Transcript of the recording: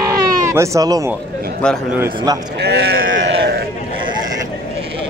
الله يسهل الأمور، الله يرحم الوالدين، الله يحفظكم.